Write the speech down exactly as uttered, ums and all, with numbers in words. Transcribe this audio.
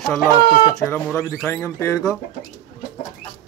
इंशाअल्लाह आपको इसका चेहरा मोहरा भी दिखाएंगे हम पेयर का।